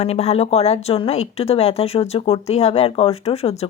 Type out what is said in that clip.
মানে ভালো করার জন্য একটু তো ব্যথা সহ্য করতেই হবে আর কষ্টও সহ্য।